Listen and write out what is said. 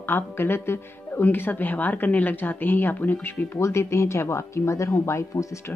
आप गलत उनके साथ व्यवहार करने लग जाते हैं या आप उन्हें कुछ भी बोल देते हैं, चाहे वो आपकी मदर हो, वाइफ हो, सिस्टर।